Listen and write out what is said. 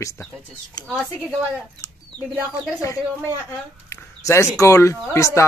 Pista. Oh, sige, gawa na. Bibili ako dress, okay, mamaya, ah. Sa school, pista.